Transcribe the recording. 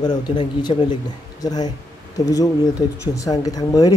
Bắt đầu tiến hành ghi chép lên lịch này, rất hay. Tôi ví dụ như tôi chuyển sang cái tháng mới đi.